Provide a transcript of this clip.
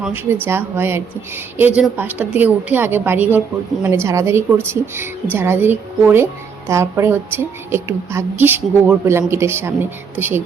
সংসারে যা হয় আর কি। এর জন্য 5টার দিকে উঠে আগে বাড়িঘর মানে ঝাড়াঝাড়ি করছি, ঝাড়াঝাড়ি করে তারপরে হচ্ছে একটু ভাগ্যিস গোবর পেলাম গেটের সামনে, তো সেই।